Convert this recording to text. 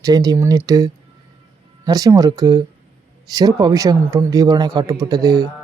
ஜெயந்தியை முன்னிட்டு நரசிம்மருக்கு சிறப்பு அபிஷேகம் மற்றும் தீபாராதனை காட்டப்பட்டது.